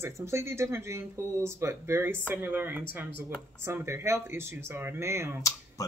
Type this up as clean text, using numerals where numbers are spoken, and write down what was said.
They're completely different gene pools, but very similar in terms of what some of their health issues are now. But